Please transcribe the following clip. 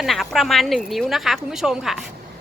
หนาประมาณ 1 นิ้วนะคะ คุณผู้ชมค่ะ